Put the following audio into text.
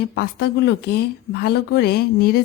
পাস্তাগুলোকে ভালো করে নেড়ে।